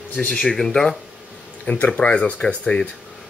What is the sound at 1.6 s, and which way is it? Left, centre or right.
Speech, left.